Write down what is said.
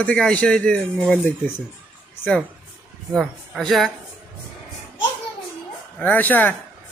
থেকে আইসা এই যে মোবাইল দেখতেছে। যাও যাও, আশা, আশা।